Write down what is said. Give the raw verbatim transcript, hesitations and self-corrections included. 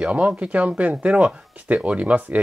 山分けキャンペーンっていうのが来ております。えー